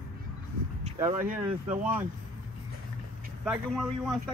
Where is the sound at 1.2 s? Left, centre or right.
Right.